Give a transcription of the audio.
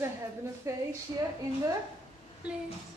We hebben een feestje in de lift.